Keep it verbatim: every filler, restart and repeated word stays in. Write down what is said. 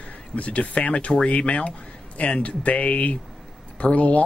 It was a defamatory email, and they, per the law,